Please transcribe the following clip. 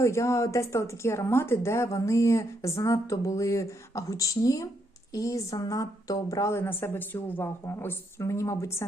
Я тестила такі аромати, де вони занадто були гучні і занадто брали на себе всю увагу. Ось мені, мабуть, це.